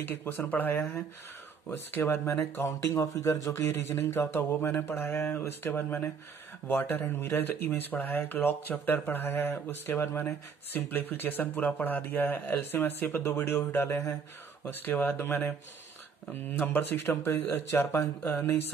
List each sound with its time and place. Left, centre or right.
0.0 s speech: left
2.9 s speech: left